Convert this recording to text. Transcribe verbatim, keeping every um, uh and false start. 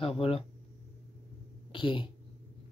Cavolo. Che?